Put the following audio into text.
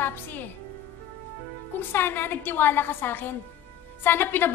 Papsi eh. Kung sana nagtiwala ka sa akin, sana.